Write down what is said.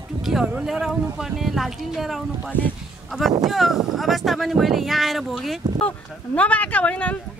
टुकीहरू लिएर आउनु पर्ने, लालटिन लिएर आउनु पर्ने, अब त्यो अवस्था पनि मैले यहाँ आएर भोगेँ। नभएका होइनन्।